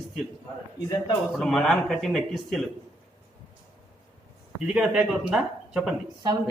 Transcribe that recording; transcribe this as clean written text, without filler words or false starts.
కిస్తీలు. ఇదంతా ఇప్పుడు మా నాన్న కట్టిన కిస్తీలు, ఇది కూడా ఫేక్ అవుతుందా చెప్పండి.